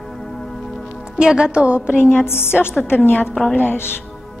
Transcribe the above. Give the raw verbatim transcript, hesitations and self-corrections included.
Я готова принять все, что ты мне отправляешь.